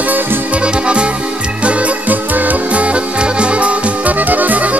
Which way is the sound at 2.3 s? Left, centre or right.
Right.